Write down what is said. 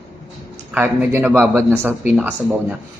Kahit medyo nababad na sa pinakasabaw niya.